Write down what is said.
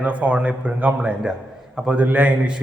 Phone എപ്പോഴും കംപ്ലൈൻറ്റാണ്. അപ്പോൾ അതൊരു ലൈൻ ഇഷ്യൂ.